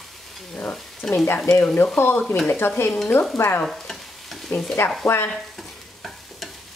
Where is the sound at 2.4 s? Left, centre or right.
Left.